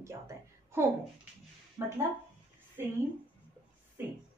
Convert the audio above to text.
क्या होता है? होमो मतलब सेम सेम।